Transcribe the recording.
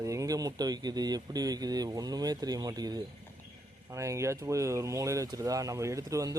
எங்கே முட்டை வைக்குது, எப்படி வைக்குது, ஒன்றுமே தெரிய மாட்டேங்குது. ஆனால் எங்கேயாச்சும் போய் ஒரு மூலையில் வச்சுருதா நம்ம எடுத்துகிட்டு வந்து.